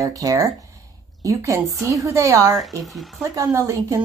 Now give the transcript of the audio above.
Care. You can see who they are if you click on the link in